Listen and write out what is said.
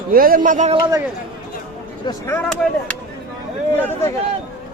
এই যে মাথা গলা দেখেন, এটা ষাঁড় হবে, এটা। দেখেন।